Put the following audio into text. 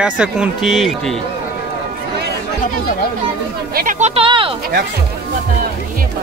আছে কোনটি? এটা কত? 100।